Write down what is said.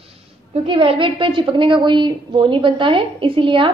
क्योंकि वेलवेट पे चिपकने का कोई वो नहीं बनता है, इसीलिए आप।